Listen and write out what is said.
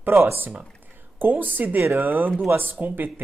Próxima. Considerando as competências.